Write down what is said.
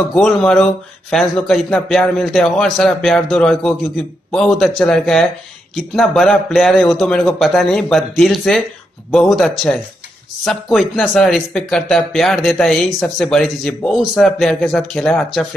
गोल मारो, फैंस लोग का जितना प्यार मिलता है और सारा प्यार दो रॉय को, क्योंकि बहुत अच्छा लड़का है। कितना बड़ा प्लेयर है वो तो मेरे को पता नहीं, बट दिल से बहुत अच्छा है। सबको इतना सारा रिस्पेक्ट करता है, प्यार देता है, यही सबसे बड़ी चीज है। बहुत सारा प्लेयर के साथ खेला है, अच्छा।